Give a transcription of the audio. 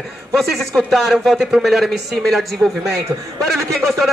Vocês escutaram, voltem pro melhor MC, melhor desenvolvimento. Barulho quem gostou da